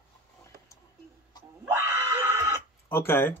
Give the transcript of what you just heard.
Okay.